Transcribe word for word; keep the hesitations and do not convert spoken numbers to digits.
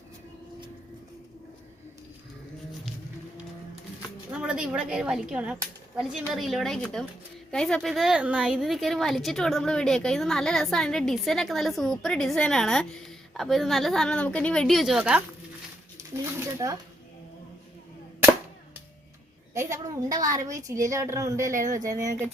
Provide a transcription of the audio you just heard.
നമ്മളത് ഇവിടെ കയറി വലിക്കണം. വലിച്ച് കഴിയുമ്പോൾ റീലോടായി കിട്ടും ഗൈസ്. അപ്പോൾ ഇത് ന- ഇതിൽ കയറി വലിച്ചിട്ട് വേണം നമ്മൾ വെടിയേക്കാം. ഇത് നല്ല രസമാണ്. ഇതിന്റെ ഡിസൈനൊക്കെ നല്ല സൂപ്പർ ഡിസൈനാണ്. അപ്പോൾ ഇത് നല്ല സാധനം. നമുക്ക് ഇനി വെടി വെച്ച് നോക്കാം. ഇനി പിടിച്ചോട്ടോ ഗൈസ്. നമ്മുടെ ഉണ്ട മാറിപ്പോയി. ചില്ലിലോട്ടണ ഉണ്ടല്ലായിരുന്നു വെച്ചാൽ നിങ്ങൾക്ക്.